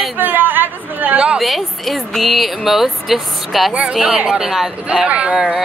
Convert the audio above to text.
This is the most disgusting thing I've ever.